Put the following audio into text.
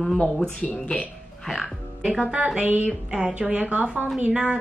冇錢嘅，係啦。你覺得你做嘢嗰方面啦，